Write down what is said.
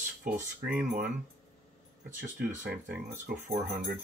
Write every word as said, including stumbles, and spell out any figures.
Full screen one. Let's just do the same thing. Let's go four hundred.